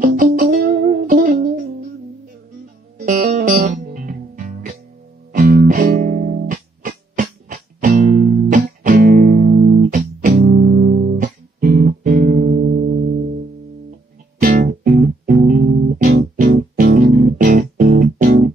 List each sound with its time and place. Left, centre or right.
0.0 s music: right
3.0 s music: right
14.4 s music: right